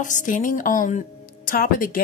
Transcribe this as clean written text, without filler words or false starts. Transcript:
Standing on top of the gate.